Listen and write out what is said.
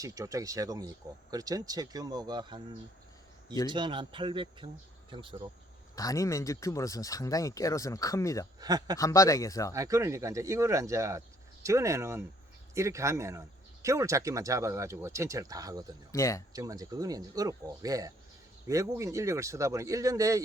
저쪽에 세 동이 있고, 그리고 전체 규모가 한 2,800평 평수로. 단위 면적 규모로서는 상당히 깨로서는 큽니다. 한 바닥에서. 아, 그러니까 이제 이거를 이제 전에는 이렇게 하면은 겨울 잡기만 잡아가지고 전체를 다 하거든요. 예. 정말 이제 그건 이제 어렵고, 왜? 외국인 인력을 쓰다 보니 1년 내에.